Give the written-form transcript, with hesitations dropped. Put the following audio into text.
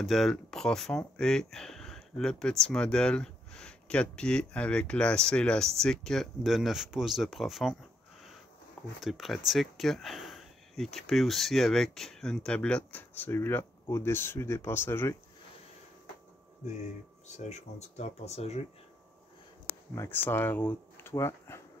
Modèle profond et le petit modèle 4 pieds avec lacet élastique de 9 pouces de profond. Côté pratique, équipé aussi avec une tablette, celui-là au-dessus des passagers, des sièges conducteurs passagers, Maxxair au toit.